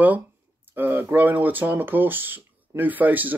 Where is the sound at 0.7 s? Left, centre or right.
Right.